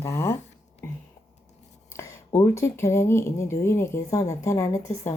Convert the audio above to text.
우울증 경향이 있는 노인에게서 나타나는 특성.